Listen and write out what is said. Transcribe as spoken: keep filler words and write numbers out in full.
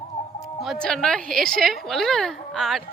ওর জন্য এসে বলে না আর।